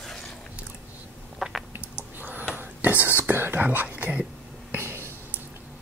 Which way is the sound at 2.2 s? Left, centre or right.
Right.